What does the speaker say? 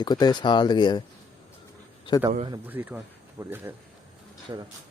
করতে সাল লেগে যাবে। চলো তারপরে ওখানে বসে একটু, তারপরে দেখা যাবে। চলো।